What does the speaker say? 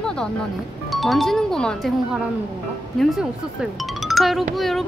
하나도 안 나네. 만지는 것만 세홍하라는 건가? 냄새 없었어요. 자, 여러분.